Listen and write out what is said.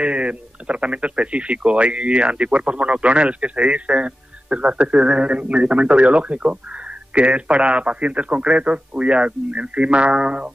Tratamiento específico. Hay anticuerpos monoclonales que se dicen, es una especie de medicamento biológico que es para pacientes concretos cuya enzima